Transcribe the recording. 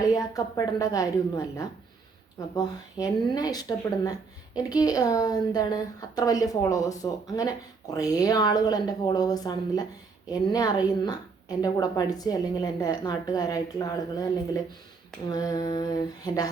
കളിയാക്കപ്പെടേണ്ട കാര്യമൊന്നുമല്ല. അപ്പോൾ എന്നെ ഇഷ്ടപ്പെടുന്ന, എനിക്ക് എന്താണ് അത്ര വലിയ ഫോളോവേഴ്സോ അങ്ങനെ കുറേ ആളുകൾ എന്റെ ഫോളോവേഴ്സാണെന്നില്ല, എന്നെ അറിയുന്ന, എന്റെ കൂടെ പഠിച്ച് അല്ലെങ്കിൽ എന്റെ നാട്ടുകാരായിട്ടുള്ള ആളുകൾ, അല്ലെങ്കിൽ എന്റെ.